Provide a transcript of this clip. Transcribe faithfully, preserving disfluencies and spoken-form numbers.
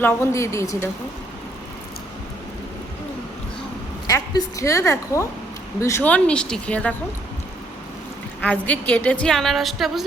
লবণ দিয়ে দিয়েছি দেখো। এক পিস খেয়ে দেখো, ভীষণ মিষ্টি, খেয়ে দেখো। আজকে কেটেছি আনারসটা, বুঝলে।